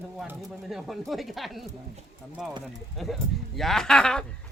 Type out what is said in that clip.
ทุกวันนี้มันไม่ได้นอนด้วยกัน ฉันเบ้านั่น อย่า